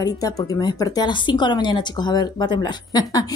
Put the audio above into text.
Carita porque me desperté a las 5 de la mañana, chicos. A ver, va a temblar.